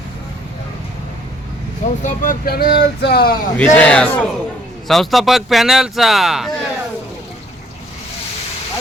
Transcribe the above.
संस्थापक पॅनलचा विजय असो. संस्थापक पॅनलचा.